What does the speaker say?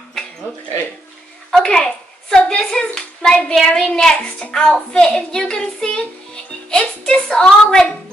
Okay. Okay, so this is my very next outfit. If you can see, it's just all like